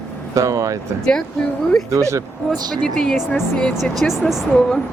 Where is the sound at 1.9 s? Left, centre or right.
Right.